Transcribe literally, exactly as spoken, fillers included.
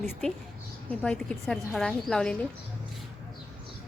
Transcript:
दिसते. हे बघा, इथे किती सारे झाडं आहेत लावलेले.